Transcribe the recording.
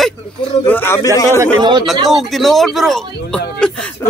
Abi na tinuod. Nagtuog tinuod pero.